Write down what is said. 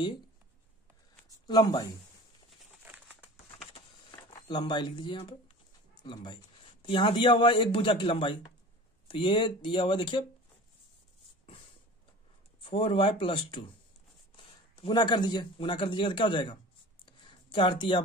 लंबाई, लंबाई लिख दीजिए यहाँ पर लंबाई। तो यहाँ दिया हुआ है एक भुजा की लंबाई, तो ये दिया हुआ देखिए 4y + 2, तो गुना कर दीजिए, गुना कर दीजिएगा तो क्या हो जाएगा, 4 3